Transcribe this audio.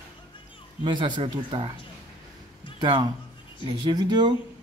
Mais ça serait trop tard. Dans les jeux vidéo.